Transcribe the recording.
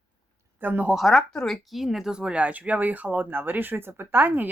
Певного характеру, які не дозволяють, щоб я виїхала одна. Вирішується питання.